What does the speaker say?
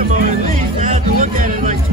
At least I have to look at it like.